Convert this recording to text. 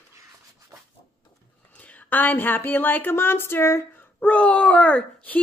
I'm happy like a monster. Roar!